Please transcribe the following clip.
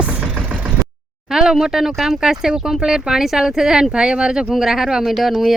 હાલો, મોટરનું કામકાજ છે એવું કમ્પ્લીટ, પાણી ચાલુ થઈ જાય ને ભાઈ અમારે જો ભૂંગરા હારવા માંડ્યો ને હું.